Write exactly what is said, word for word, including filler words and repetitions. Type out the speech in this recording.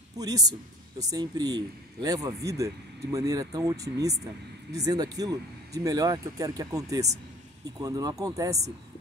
Por isso, eu sempre levo a vida de maneira tão otimista, dizendo aquilo de melhor que eu quero que aconteça. E quando não acontece,